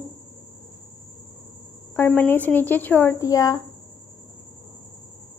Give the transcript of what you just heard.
और मैंने इसे नीचे छोड़ दिया।